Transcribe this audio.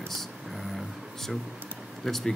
So let's begin.